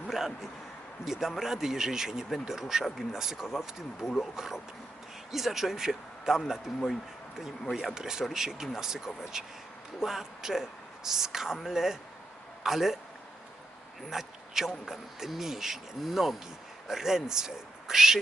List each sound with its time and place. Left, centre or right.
0.1 s a man's voice: centre
1.0 s a man's voice: left
1.4 s speech: centre
7.6 s speech: centre
7.9 s speech: centre
14.1 s speech: centre